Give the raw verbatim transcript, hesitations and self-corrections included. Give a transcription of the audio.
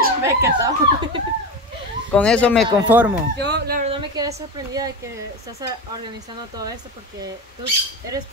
Con eso me conformo. Yo la verdad me quedé sorprendida de que estás organizando todo esto porque tú eres.